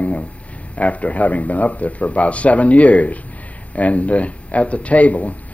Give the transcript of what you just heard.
After having been up there for about 7 years. And at the table,